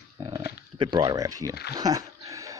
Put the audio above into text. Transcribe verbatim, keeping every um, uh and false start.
Uh, a bit brighter out here.